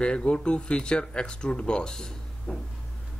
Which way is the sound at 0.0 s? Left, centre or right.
Left.